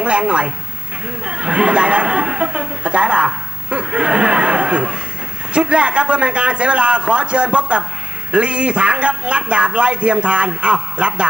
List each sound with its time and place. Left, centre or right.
0.0 s a man's voice: right